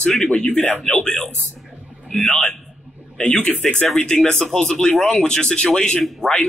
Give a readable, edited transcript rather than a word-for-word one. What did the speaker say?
Where you can have no bills. None. And you can fix everything that's supposedly wrong with your situation right